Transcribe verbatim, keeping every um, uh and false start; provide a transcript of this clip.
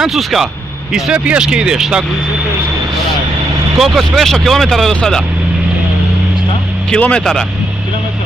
Francuska. I sve pješke ideš, tako? Koliko si prešao kilometara do sada? Šta? Kilometara? Kilometara.